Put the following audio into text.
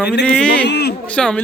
Shamili.